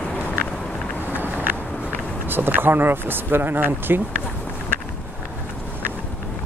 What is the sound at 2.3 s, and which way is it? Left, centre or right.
Speech, right.